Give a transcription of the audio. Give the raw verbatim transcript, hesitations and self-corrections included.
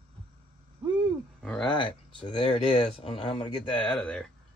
Woo! All right, so there it is. I'm, I'm gonna get that out of there.